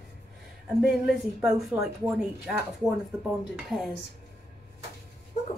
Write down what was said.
And me and Lizzie both liked one each out of one of the bonded pairs. Look at